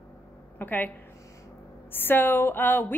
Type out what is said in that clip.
Okay, so we